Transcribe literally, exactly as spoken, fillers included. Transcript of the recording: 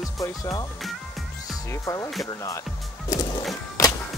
This place out and see if I like it or not.